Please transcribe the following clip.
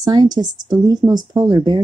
Scientists believe most polar bears